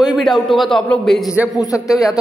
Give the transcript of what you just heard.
कोई भी डाउट होगा तो आप लोग बेझिझक पूछ सकते हो, या तो।